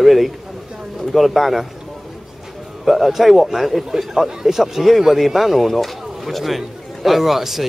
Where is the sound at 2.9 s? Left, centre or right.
Centre.